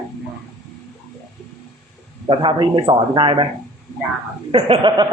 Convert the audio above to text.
แต่ถ้าพี่ไม่สอนง่ายไหม ยาก